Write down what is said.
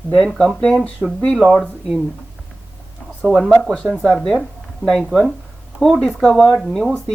Then complaint should be lodged in. So one more questions are there. Ninth one, who discovered new sea?